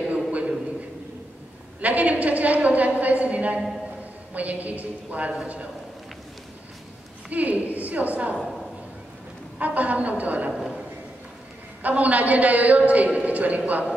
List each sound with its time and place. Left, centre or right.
0.1 s a sound: right
1.8 s a woman's voice: right
7.2 s a woman's voice: right
9.6 s a woman's voice: right
11.8 s a woman's voice: right